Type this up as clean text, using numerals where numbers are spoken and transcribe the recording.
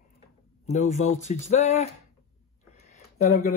No voltage there. Then I'm going